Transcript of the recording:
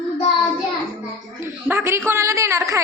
भाकरी कोणाला देणार खाय?